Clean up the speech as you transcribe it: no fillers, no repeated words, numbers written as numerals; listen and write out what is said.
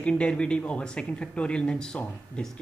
Second derivative over second factorial, and so on. This.